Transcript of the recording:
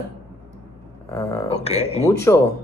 Ok. Mucho.